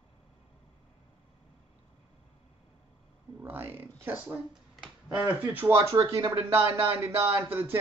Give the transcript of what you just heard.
Ryan Kesling. And a Future Watch rookie, number to 999 for the